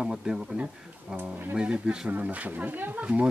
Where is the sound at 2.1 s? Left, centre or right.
Right.